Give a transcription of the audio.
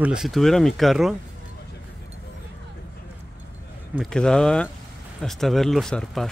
Si tuviera mi carro, me quedaba hasta verlo zarpar.